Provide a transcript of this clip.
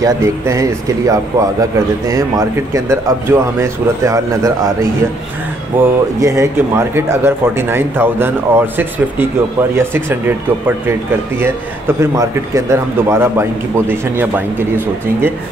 क्या देखते हैं, इसके लिए आपको आगाह कर देते हैं। मार्केट के अंदर अब जो हमें सूरत हाल नज़र आ रही है वो ये है कि मार्केट अगर 49,000 और 650 के ऊपर या 600 के ऊपर ट्रेड करती है तो फिर मार्केट के अंदर हम दोबारा बाइंग की पोजीशन या बाइंग के लिए सोचेंगे।